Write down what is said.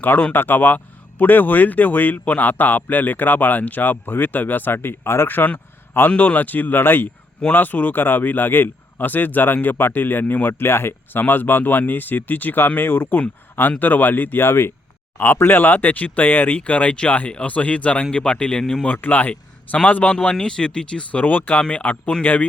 काढून टाकावा. पुढे होईल ते होईल, पण आता आपल्या लेकराबाळांच्या भवितव्यासाठी आरक्षण आंदोलनाची लढाई पुन्हा सुरू करावी लागेल, असे जरांगे पाटील यांनी म्हटले आहे. समाज बांधवांनी शेतीची कामे उरकून आंतरवालीत यावे. आपल्याला त्याची तयारी करायची आहे, असंही जरांगे पाटील यांनी म्हटलं आहे. समाज बांधवांनी शेतीची सर्व कामे आटपून घ्यावी.